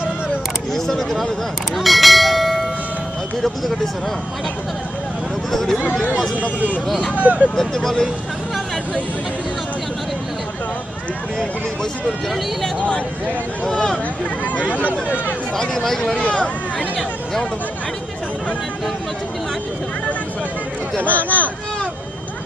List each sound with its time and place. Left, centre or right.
0.7 s speech: centre
1.8 s bell: centre
3.4 s speech: centre
5.5 s speech: centre
7.2 s speech: right
7.5 s speech: centre
13.7 s speech: centre
14.7 s speech: right
15.5 s speech: centre
16.2 s speech: left
21.1 s speech: left